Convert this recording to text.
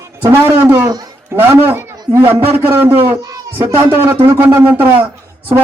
ಸುಮಾರು ಒಂದು ನಾನು ಈ ಅಂಬೇಡ್ಕರ್ ಒಂದು ಸಿದ್ಧಾಂತವನ್ನು ತಿಳ್ಕೊಂಡ ನಂತರ ಸುಮಾರು.